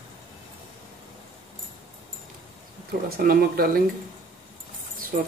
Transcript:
थोड़ा सा नमक डालेंगे स्वाद।